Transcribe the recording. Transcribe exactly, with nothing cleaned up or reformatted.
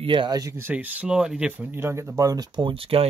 Yeah, as you can see, it's slightly different. You don't get the bonus points game.